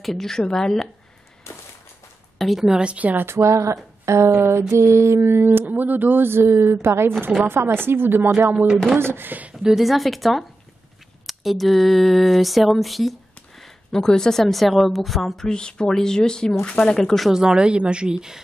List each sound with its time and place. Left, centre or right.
0.0 s speech: centre
2.3 s a woman's voice: centre
2.7 s a woman's voice: centre
3.3 s speech: right
4.3 s speech: right
9.6 s a sound: centre
13.6 s a woman's voice: centre
15.4 s speech: centre
17.3 s a woman's voice: centre